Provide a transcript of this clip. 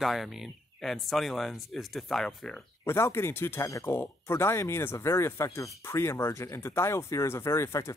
Prodiamine and Sunnylands is dithiopyr. Without getting too technical, prodiamine is a very effective pre-emergent and dithiopyr is a very effective